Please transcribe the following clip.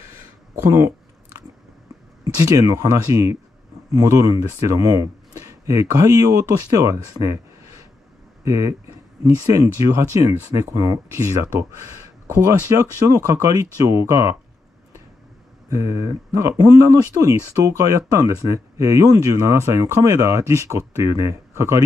この事件の話に戻るんですけども、概要としてはですね、2018年ですね、この記事だと。古河市役所の係長が、なんか女の人にストーカーやったんですね。47歳の亀田明彦っていうね、係